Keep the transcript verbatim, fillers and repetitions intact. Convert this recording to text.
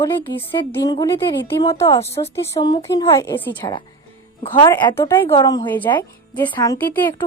গ্রীষ্মের দিনগুলিতে রীতিমতো অস্বস্তির সম্মুখীন হয় এসি ছাড়া। ঘর এতটাই গরম হয়ে যায় যে শান্তিতে একটু।